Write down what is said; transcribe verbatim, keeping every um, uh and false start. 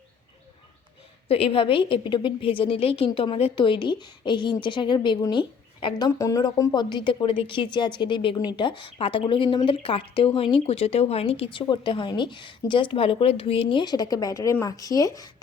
তো এভাবেই এপিট ওপিট ভেজে নিলেই কিন্তু আমাদের তৈরি এই হিঞ্চে শাকের বেগুনি। একদম অন্যরকম পদ্ধতিতে করে দেখিয়েছি আজকের এই বেগুনিটা। পাতাগুলো কিন্তু আমাদের কাটতেও হয়নি, কুচোতেও হয়নি, কিচ্ছু করতে হয়নি। জাস্ট ভালো করে ধুয়ে নিয়ে সেটাকে ব্যাটারে মাখিয়ে।